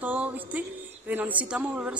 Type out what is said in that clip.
Todo, ¿viste? Pero necesitamos volver.